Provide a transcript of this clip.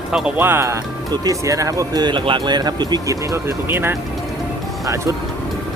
เท่ากับว่าจุดที่เสียนะครับก็คือหลักๆเลยนะครับ จุดวิกฤตนี่ก็คือตรงนี้นะ ชุด